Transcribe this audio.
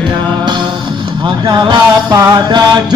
Hanyalah pada.